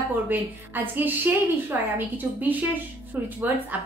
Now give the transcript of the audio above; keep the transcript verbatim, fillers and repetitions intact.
করবেন, আজকে সেই বিষয়ে আমি কিছু বিশেষ সুইচ ওয়ার্ডস।